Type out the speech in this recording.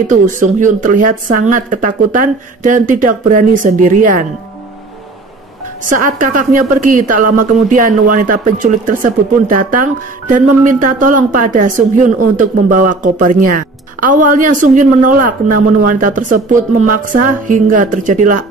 Itu, Sung Hyun terlihat sangat ketakutan dan tidak berani sendirian. Saat kakaknya pergi, tak lama kemudian wanita penculik tersebut pun datang dan meminta tolong pada Sung Hyun untuk membawa kopernya. Awalnya Sung Hyun menolak, namun wanita tersebut memaksa hingga terjadilah